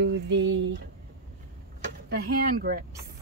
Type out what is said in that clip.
The hand grips.